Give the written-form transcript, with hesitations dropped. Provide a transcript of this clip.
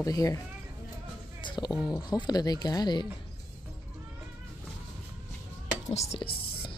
Over here to the oil. Hopefully they got it. What's this?